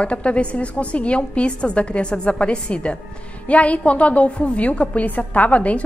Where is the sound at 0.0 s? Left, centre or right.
Left.